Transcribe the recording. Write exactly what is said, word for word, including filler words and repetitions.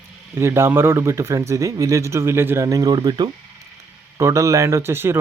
ఇది డాంబర్ road bit friends. ఇది village to village running road bit. Total land వచ్చేసి.